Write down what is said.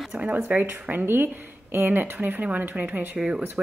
Something that was very trendy in 2021 and 2022 was